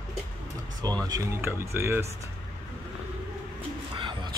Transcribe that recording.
Zasłona silnika widzę jest.